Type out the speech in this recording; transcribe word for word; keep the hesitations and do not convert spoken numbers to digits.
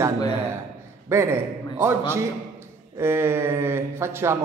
Bene, oggi eh, facciamo.